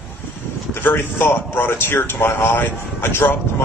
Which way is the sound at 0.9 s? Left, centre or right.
Left.